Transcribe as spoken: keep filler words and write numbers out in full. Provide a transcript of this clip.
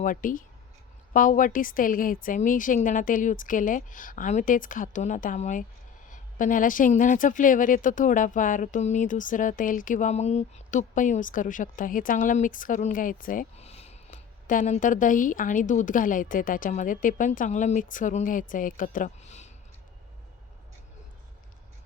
वाटी पाव वाटीच तेल घ्यायचं आहे. मी शेंगदाणा तेल यूज केलं आहे, आम्ही तेच खातो ना त्यामुळे. पण ह्याला शेंगदाण्याचा फ्लेवर येतो थोडाफार. तुम्ही दुसरं तेल किंवा मग तूप पण यूज करू शकता. हे चांगलं मिक्स करून घ्यायचं आहे. त्यानंतर दही आणि दूध घालायचं आहे त्याच्यामध्ये, ते पण चांगलं मिक्स करून घ्यायचं आहे एकत्र.